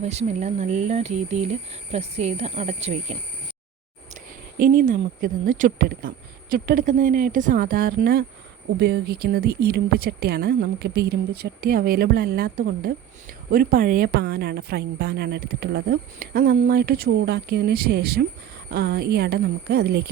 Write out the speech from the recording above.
വശമെല്ലാം നല്ല രീതിയിൽ പ്രസ് ചെയ്ത് അടച്ചു വയ്ക്കണം. ഇനി നമുക്കിതൊന്ന് ചുട്ടെടുക്കാം. ചുട്ടെടുക്കുന്നതിനായിട്ട് സാധാരണ ഉപയോഗിക്കുന്നത് ഇരുമ്പ് ചട്ടിയാണ്. നമുക്കിപ്പോൾ ഇരുമ്പ് ചട്ടി അവൈലബിൾ അല്ലാത്തതുകൊണ്ട് ഒരു പഴയ പാനാണ്, ഫ്രൈങ് പാനാണ് എടുത്തിട്ടുള്ളത്. അത് നന്നായിട്ട് ചൂടാക്കിയതിന് ശേഷം ഈ അട നമുക്ക് അതിലേക്ക്